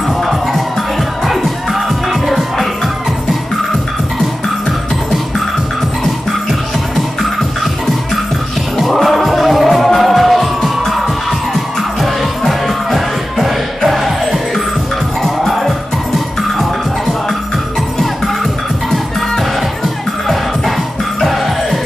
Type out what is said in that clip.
Oh, in your face! In your face! All right. Oh, he's not done.